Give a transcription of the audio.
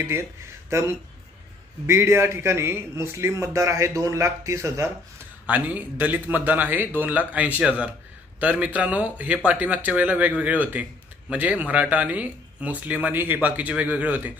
किती आहेत? तर बीड या ठिकाणी मुस्लिम मतदार आहे 2,30,000 आणि दलित मतदान आहे 2,80,000. तर मित्रांनो, हे पाठीमागच्या वेळेला वेगवेगळे होते, म्हणजे मराठा आणि मुस्लिम आणि हे बाकीचे वेगवेगळे होते.